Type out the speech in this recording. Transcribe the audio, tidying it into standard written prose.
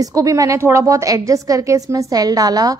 इसको भी मैंने थोड़ा बहुत एडजस्ट करके इसमें सेल डाला।